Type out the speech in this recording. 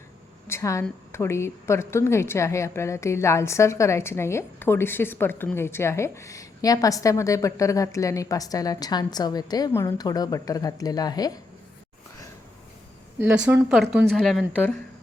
छान थोडी परतून घ्यायची आहे आपल्याला, ती लालसर करायची नाही आहे, थोडीशीच परतून घ्यायची आहे. या पास्त्यामध्ये बटर घातल्याने पास्त्याला छान चव येते, म्हणून थोडं बटर घातलेलं आहे. लसूण परतून झाल्यानंतर.